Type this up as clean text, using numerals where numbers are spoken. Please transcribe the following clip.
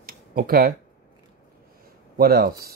Okay. What else?